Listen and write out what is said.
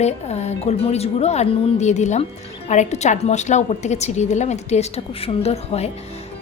গোলমরিচ গুঁড়ো আর নুন দিয়ে দিলাম, আর একটু চাট মশলা উপর থেকে ছিটিয়ে দিলাম, এতে টেস্টটা খুব সুন্দর হয়।